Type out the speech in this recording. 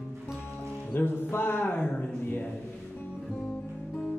There's a fire in the attic.